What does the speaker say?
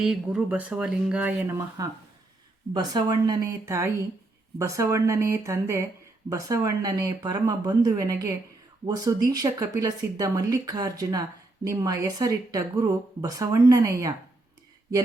ಶ್ರೀ ಗುರು ಬಸವಲಿಂಗಾಯ ನಮಃ. ಬಸವಣ್ಣನೇ ತಾಯಿ, ಬಸವಣ್ಣನೇ ತಂದೆ, ಬಸವಣ್ಣನೇ ಪರಮ ಬಂಧುವೆನಗೆ, ವಸುದೀಶ ಕಪಿಲಸಿದ್ಧ ಮಲ್ಲಿಕಾರ್ಜುನ, ನಿಮ್ಮ ಹೆಸರಿಟ್ಟ ಗುರು ಬಸವಣ್ಣನಯ್ಯ.